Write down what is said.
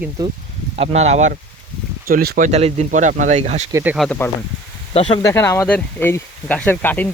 কিন্তু আপনার আবার 40-45 দিন পরে আপনারা এই ঘাস কেটে খাওয়াতে পারবেন। দর্শক দেখেন আমাদের এই ঘাসের কাটিং।